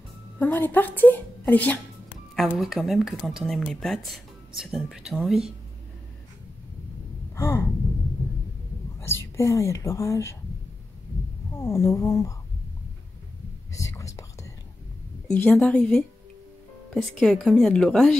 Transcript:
Maman, elle est partie. Allez, viens. Avouez quand même que quand on aime les pâtes, ça donne plutôt envie. Oh, bah super, il y a de l'orage. Oh, en novembre. C'est quoi ce bordel? Il vient d'arriver. Parce que comme il y a de l'orage,